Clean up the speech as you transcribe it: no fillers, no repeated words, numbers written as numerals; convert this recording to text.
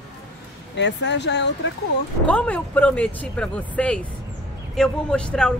Essa já é outra cor. Como eu prometi para vocês, eu vou mostrar o